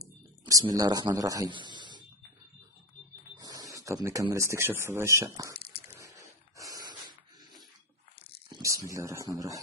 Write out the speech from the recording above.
بسم الله الرحمن الرحيم. طب نكمل استكشاف في باقي الشقة. بسم الله الرحمن الرحيم.